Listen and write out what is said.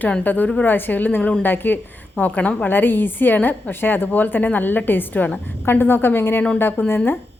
കേട്ടോ. അതൊരു പ്രാവശ്യമെങ്കിലും നിങ്ങൾ ഉണ്ടാക്കി നോക്കണം. വളരെ ഈസിയാണ്, പക്ഷേ അതുപോലെ തന്നെ നല്ല ടേസ്റ്റുമാണ്. കണ്ടു നോക്കാം എങ്ങനെയാണ് ഉണ്ടാക്കുന്നതെന്ന്.